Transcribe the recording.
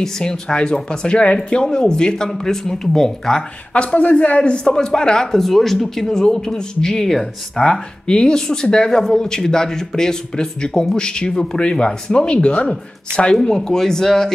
R$ 600 é uma passagem aérea que, ao meu ver, está num preço muito bom, tá? As passagens aéreas estão mais baratas hoje do que nos outros dias, tá? E isso se deve à volatilidade de preço, preço de combustível, por aí vai. Se não me engano, saiu uma coisa